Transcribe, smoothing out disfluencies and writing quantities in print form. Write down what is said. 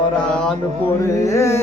পরাণ পরে।